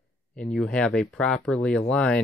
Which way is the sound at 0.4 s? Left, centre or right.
Centre.